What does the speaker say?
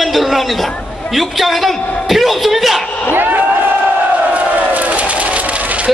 늘어납니다. 육자회담 필요 없습니다.